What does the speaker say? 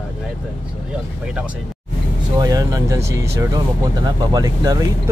United. So ayun, pakita ko sa inyo. So ayan, nandyan si Sir Don, mapunta na, pabalik na rito.